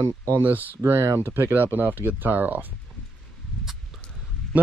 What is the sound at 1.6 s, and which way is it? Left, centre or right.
Speech, right.